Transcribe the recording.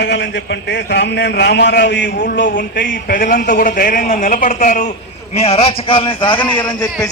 సాగాలని చెప్పంటే సామినేని రామారావు ఈ ఊళ్ళో ఉంటే ఈ ప్రజలంతా కూడా ధైర్యంగా నిలబడతారు, మీ అరాచకాలని సాగనీయరని చెప్పేసి.